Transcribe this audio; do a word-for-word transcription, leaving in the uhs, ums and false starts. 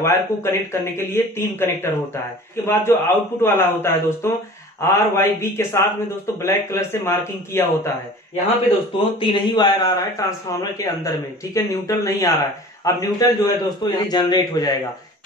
Wire को connect करने के लिए तीन कनेक्टर होता है। इसके बाद जो आउटपुट वाला होता है दोस्तों R Y B के साथ में दोस्तों ब्लैक कलर से मार्किंग किया होता है। यहाँ पे दोस्तों तीन ही वायर आ रहा है ट्रांसफार्मर के अंदर में, ठीक है, न्यूट्रल नहीं आ रहा है। अब न्यूट्रल जो है दोस्तों ये जनरेट हो जाएगा।